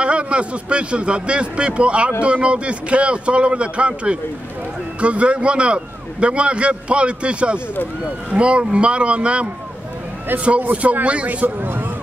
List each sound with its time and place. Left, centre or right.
0.0 s a man's voice: right
10.6 s a man's voice: right
11.4 s speech: right